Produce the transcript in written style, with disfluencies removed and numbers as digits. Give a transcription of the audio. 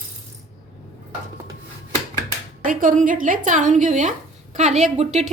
बारीक करून घेतले, चाळून घेऊया. खाली एक बुट्टी.